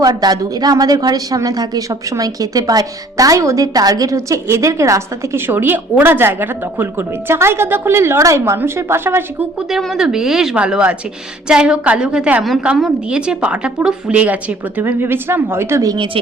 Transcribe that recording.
আর দাদু, এরা আমাদের ঘরের সামনে থাকে, সবসময় খেতে পায়। তাই ওদের টার্গেট হচ্ছে এদেরকে রাস্তা থেকে সরিয়ে ওরা জায়গাটা দখল করবে। জায়গা দখলের লড়াই মানুষের পাশাপাশি কুকুরদের মধ্যে বেশ ভালো আছে। যাই হোক, কালুকে তো এমন কামড় দিয়েছে পাটা পুরো ফুলে গেছে। প্রথমে ভেবেছিলাম হয়তো ভেঙেছে।